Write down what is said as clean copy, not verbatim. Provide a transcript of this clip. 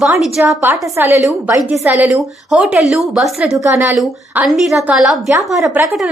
వాణిజ్య పాఠశాలలు, వైద్యశాలలు, హోటళ్లు, వస్త్ర దుకాణాలు, అన్ని రకాల వ్యాపార ప్రకటనలు.